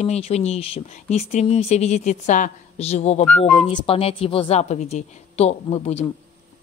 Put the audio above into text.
Мы ничего не ищем, не стремимся видеть лица живого Бога, не исполнять Его заповедей, то мы будем.